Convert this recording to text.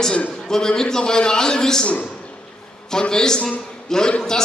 Sind, wo wir mittlerweile alle wissen, von welchen Leuten das